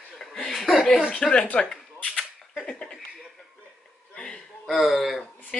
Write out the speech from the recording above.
Teški dečak. E, Svi.